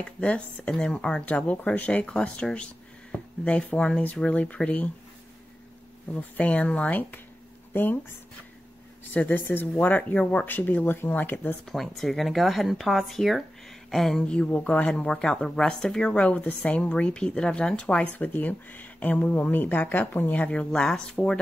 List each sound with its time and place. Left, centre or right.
0.2 s speech: centre
6.1 s speech: left
9.1 s speech: left
11.6 s speech: centre
14.2 s speech: centre
18.1 s speech: left; by 21.4 s centre